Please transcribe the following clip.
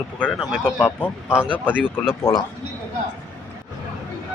புகழை நம்ம இப்போ பார்ப்போம். வாங்க பதிவுக்குள்ளே போகலாம்.